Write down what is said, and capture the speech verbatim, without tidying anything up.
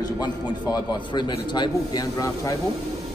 Is a one point five by three metre table, downdraft table.